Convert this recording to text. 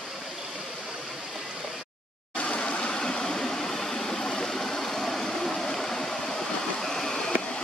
(no speech)